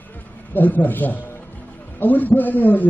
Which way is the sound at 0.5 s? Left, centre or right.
Left.